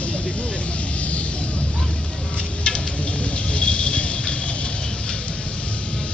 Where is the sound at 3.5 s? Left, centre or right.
Left.